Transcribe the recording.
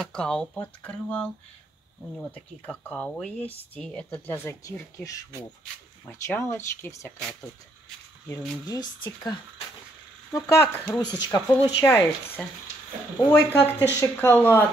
Какао пооткрывал. У него такие какао есть. И это для затирки швов. Мочалочки, всякая тут ерундистика. Ну как, Русечка, получается? Ой, как ты шоколад.